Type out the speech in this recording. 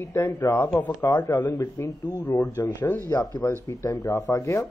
Time graph of a car travelling between two road junctions, ये आपके पास speed time graph आ गया।